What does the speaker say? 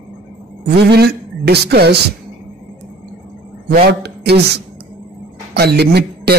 We will discuss what is a limit test.